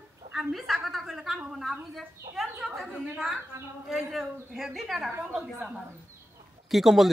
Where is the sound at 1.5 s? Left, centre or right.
Centre.